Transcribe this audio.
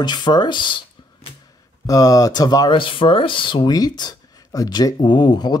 First. Tavares first. Sweet. J. Ooh, hold